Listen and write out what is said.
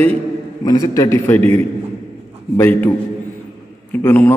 Minus 35 degree by 2. இப்போ நம்ம.